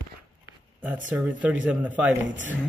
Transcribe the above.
That's 37 to 5/8.